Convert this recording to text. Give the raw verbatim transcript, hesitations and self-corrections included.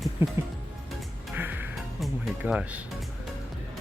Oh my gosh.